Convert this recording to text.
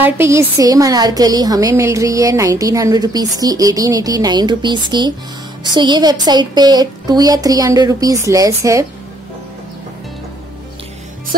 पे ये सेम अनारकली हमें मिल रही है 1900 रुपीज़ की, 1889 रुपीज़ की। सो ये वेबसाइट पे 200 या 300 रुपीज़ लेस है। सो